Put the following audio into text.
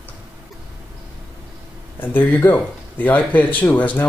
And there you go. The iPad 2 has now